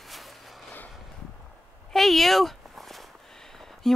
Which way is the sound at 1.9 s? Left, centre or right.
Centre.